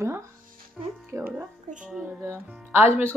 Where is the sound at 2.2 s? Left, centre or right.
Right.